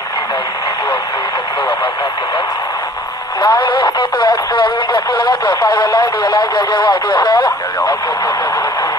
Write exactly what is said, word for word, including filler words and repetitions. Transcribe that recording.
Nine Whiskey two X-ray India Kilo Echo five one nine D nine J J Y Q S L. Okay,